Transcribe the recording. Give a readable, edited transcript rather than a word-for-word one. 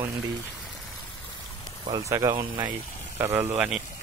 ఉంది, పలసగా ఉన్నాయి కర్రలు అని.